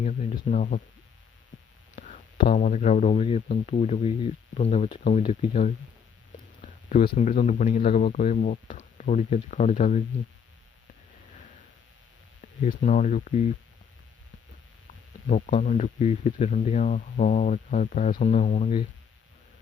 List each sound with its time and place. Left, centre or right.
0.0 s speech: left
2.0 s speech: left
12.6 s speech: left
15.3 s speech: left